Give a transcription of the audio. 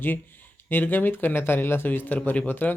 रोजी निर्गमित करण्यात आलेला सविस्तर परिपत्रक.